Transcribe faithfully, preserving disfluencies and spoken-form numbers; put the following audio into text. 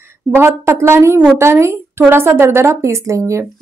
बहुत पतला नहीं, मोटा नहीं, थोड़ा सा दरदरा पीस लेंगे।